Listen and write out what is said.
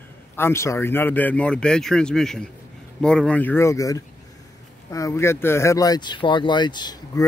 I'm sorry, not a bad motor, bad transmission. Motor runs real good. We got the headlights, fog lights, grill.